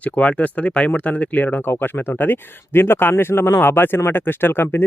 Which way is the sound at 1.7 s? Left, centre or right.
Left.